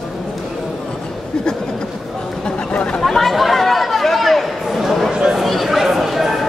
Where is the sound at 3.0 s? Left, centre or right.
Centre.